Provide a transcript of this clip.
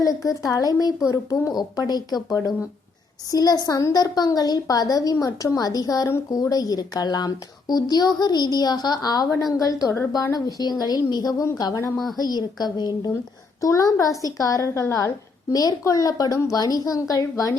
உங்களுக்கு தலைமை பொறுப்பும் ஒப்படைக்கப்படும். சில சந்தர்ப்பங்களில் பதவி மற்றும் அதிகாரம் கூட இருக்கலாம். உத்தியோக ரீதியாக ஆவணங்கள் தொடர்பான விஷயங்களில் மிகவும் கவனமாக இருக்க வேண்டும். துலாம் ராசிக்காரர்களால் மேற்கொள்ளப்படும் வணிகங்கள்.